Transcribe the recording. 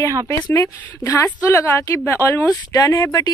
यहाँ पे इसमें घास तो लगा के ऑलमोस्ट डन है, बट।